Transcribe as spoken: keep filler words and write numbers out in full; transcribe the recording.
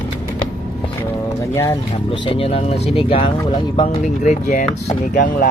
So, ganyan. Haplusin nyo lang ng sinigang. Walang ibang ingredients. Sinigang lang.